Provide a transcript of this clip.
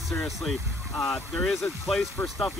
Seriously, there is a place for stuff.